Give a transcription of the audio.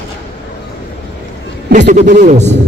Listo, compañeros.